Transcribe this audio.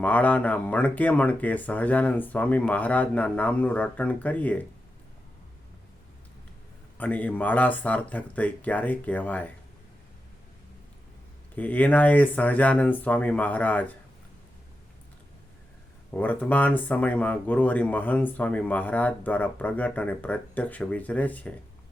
માળાના મણકે મણકે સહજાનંદ સ્વામી મહારાજના નામનું રટણ કરીએ અને એ માળા સાર્થક થઈ ક્યારે કહેવાય કે એના એ સહજાનંદ સ્વામી મહારાજ વર્તમાન સમયમાં ગુરુહરિ મહંત સ્વામી મહારાજ દ્વારા પ્રગટ અને પ્રત્યક્ષ વિચરે છે.